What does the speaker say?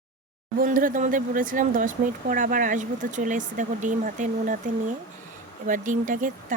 বন্ধুরা, তোমাদের বলেছিলাম 10 মিনিট পর আবার আসবো, তো চলে এসেছে দেখো ডিম হাতে নুন হাতে নিয়ে। এবার ডিমটাকে।